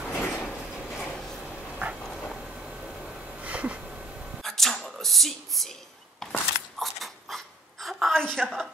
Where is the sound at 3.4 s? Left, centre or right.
Right.